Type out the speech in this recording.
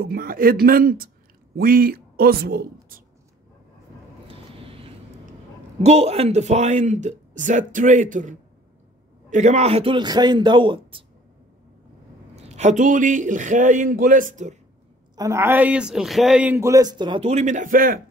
مع إدموند وأوزوالد. Go and find that traitor. يا جماعة هاتولي الخاين دوت، هاتولي الخاين جوليستر، أنا عايز الخاين جوليستر، هاتولي من قفاه.